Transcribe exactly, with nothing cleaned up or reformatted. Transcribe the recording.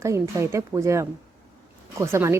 ఇంట్లో అయితే పూజ కోసం అని.